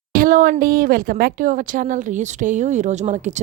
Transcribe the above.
Hello అండి, welcome back to our channel రీస్టేయు. ఈరోజు మన కిచెన్.